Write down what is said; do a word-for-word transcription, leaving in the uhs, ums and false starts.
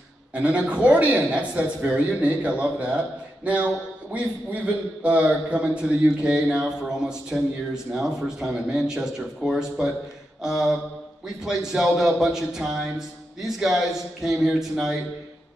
And an accordion. That's that's very unique. I love that. Now, we've, we've been uh, coming to the U K now for almost ten years now. First time in Manchester, of course. But uh, we've played Zelda a bunch of times. These guys came here tonight.